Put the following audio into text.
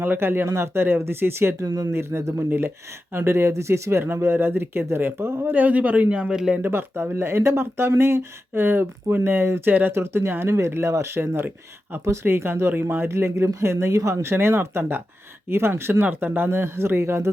ഞങ്ങളെ കല്യാണം നടത്താൻ രേവതി ചേച്ചിയായിട്ട് നിന്നിരുന്നത് മുന്നിൽ. അതുകൊണ്ട് രേവതി ചേച്ചി വരണം, വരാതിരിക്കരുത് പറയും. അപ്പോൾ രേവതി പറയും, ഞാൻ വരില്ല, എന്റെ ഭർത്താവില്ല, എന്റെ ഭർത്താവിനെ പിന്നെ ചേരാത്തടത്ത് ഞാനും വരില്ല വർഷം എന്നറിയും. അപ്പോൾ ശ്രീകാന്ത് പറയും, ആരില്ലെങ്കിലും എന്നാൽ ഈ ഫംഗ്ഷനേ നടത്തണ്ട, ഈ ഫംഗ്ഷൻ നടത്തണ്ടെന്ന് ശ്രീകാന്ത്.